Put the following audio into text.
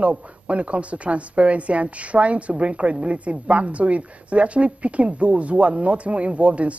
Up when it comes to transparency and trying to bring credibility back to it. So they're actually picking those who are not even involved in